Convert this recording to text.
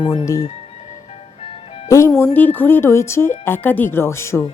মন্দির। এই মন্দির ঘুরে রয়েছে একাধিক রহস্য।